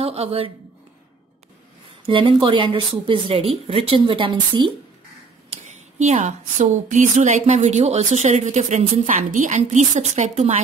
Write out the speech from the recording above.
Our lemon coriander soup is ready, rich in vitamin C. Yeah, so please do like my video, also share it with your friends and family, and please subscribe to my